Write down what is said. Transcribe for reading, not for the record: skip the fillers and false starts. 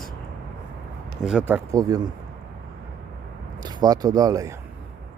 Że tak powiem, trwa to dalej.